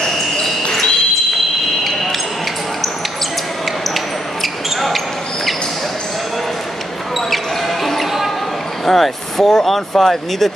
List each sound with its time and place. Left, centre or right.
0.0 s basketball bounce: centre
3.9 s basketball bounce: centre
7.2 s basketball bounce: centre
8.8 s speech: centre